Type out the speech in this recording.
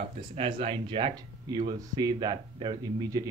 This, as I inject, you will see that there is immediate